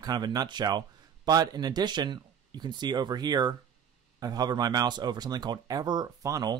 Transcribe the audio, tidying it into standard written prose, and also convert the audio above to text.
Kind of a nutshell. But in addition, you can see over here, I've hovered my mouse over something called EverFunnel.